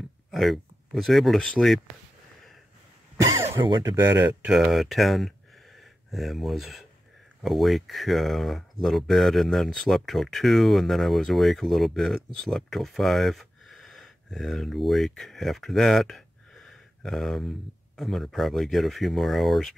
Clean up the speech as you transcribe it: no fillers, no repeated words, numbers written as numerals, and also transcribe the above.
I was able to sleep. I went to bed at 10 and was awake a little bit, and then slept till 2, and then I was awake a little bit and slept till 5, and awake after that. I'm going to probably get a few more hours.